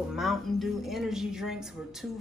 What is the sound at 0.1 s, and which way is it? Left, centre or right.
Speech, centre.